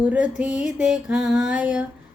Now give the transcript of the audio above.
દૂરથી દેખાય.